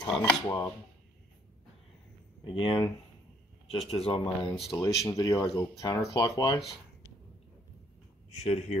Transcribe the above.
Cotton swab. Again, just as on my installation video, I go counterclockwise. Should hear.